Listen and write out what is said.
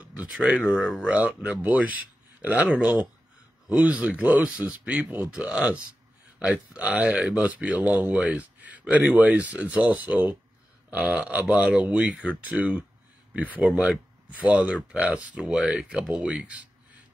The trailer, we're out in the bush, and I don't know who's the closest people to us. It must be a long ways. But anyways, it's also about a week or two before my father passed away, a couple weeks.